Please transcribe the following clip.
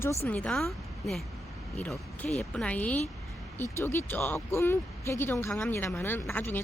좋습니다. 네, 이렇게 예쁜 아이. 이쪽이 조금 백이 좀 강합니다만은 나중에.